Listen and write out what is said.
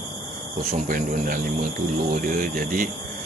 0.265 tu low dia. Jadi.